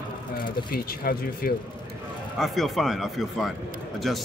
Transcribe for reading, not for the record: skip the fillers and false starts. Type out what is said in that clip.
The pitch. How do you feel? I feel fine. I feel fine. I just